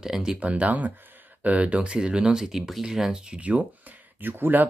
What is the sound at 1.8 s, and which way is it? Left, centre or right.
Speech, right.